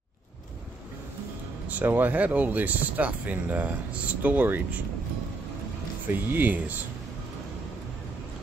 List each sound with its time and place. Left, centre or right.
1.7 s speech: right
6.0 s speech: right